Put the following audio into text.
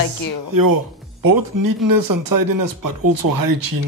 Like you. Yo, both neatness and tidiness, but also hygiene.